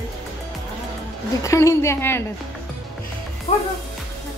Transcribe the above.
दिखणी दे हैंड।